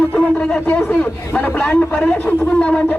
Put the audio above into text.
ముఖ్యమంత్రిగా చేసి మన ప్లాన్ పరిరక్షించుకుందామని.